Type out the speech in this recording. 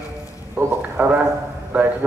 ឧបការៈដែលខ្ញុំ។